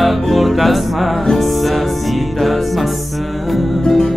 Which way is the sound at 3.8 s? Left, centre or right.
Centre.